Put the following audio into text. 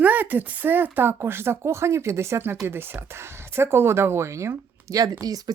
Знаєте, це також закохані 50 на 50. Це колода воїнів. Я її.